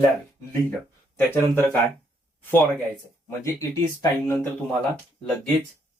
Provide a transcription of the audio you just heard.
लिहिलं. त्याच्यानंतर काय? फॉर घ्यायचं. म्हणजे it is time नंतर तुम्हाला लगेच.